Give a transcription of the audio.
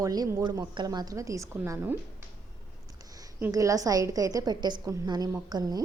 Only 3 మొక్కలు మాత్రమే తీసుకున్నాను. ఇంక ఇలా సైడ్కి అయితే పెట్టేసుకుంటున్నాను ఈ మొక్కల్ని.